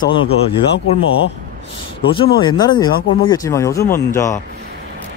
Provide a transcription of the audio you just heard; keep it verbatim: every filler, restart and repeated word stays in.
오늘 그 여강골목, 요즘은 옛날에는 여강골목이었지만 요즘은 이제.